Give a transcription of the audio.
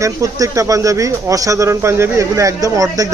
প্রত্যেকটা পাঞ্জাবি অসাধারণ পাঞ্জাবি, এগুলো একদম অর্ধেক।